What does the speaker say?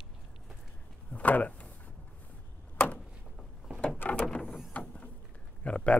I've got a battery.